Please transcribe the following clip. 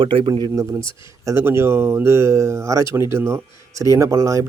Try பண்ணிட்டு இருந்தோம் friends. அதை கொஞ்சம் வந்து ஆராய்ச்சி பண்ணிகிட்டு இருந்தோம். சரி என்ன பண்ணலாம், எப்படி.